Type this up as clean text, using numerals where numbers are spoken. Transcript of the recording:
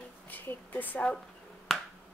Take this out.